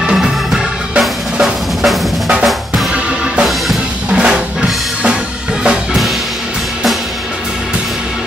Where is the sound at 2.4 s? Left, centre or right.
Centre.